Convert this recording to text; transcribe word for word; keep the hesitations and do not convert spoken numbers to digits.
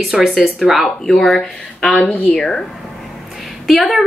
Resources throughout your um, year. The other